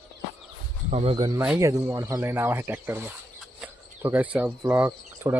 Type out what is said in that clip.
અમે ઘરના આવી ગયા, હું ઓન લઈને આવે ટ્રેક્ટરમાં. તો ગાઈસ, બ્લોગ થોડા.